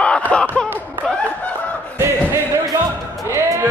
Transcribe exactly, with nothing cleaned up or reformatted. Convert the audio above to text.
Hey, hey, there we go. Yeah.